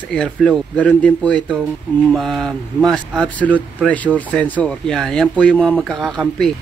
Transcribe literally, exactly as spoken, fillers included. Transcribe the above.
Airflow. Ganon din po itong uh, mass absolute pressure sensor. Yan, yan po yung mga magkakakampi.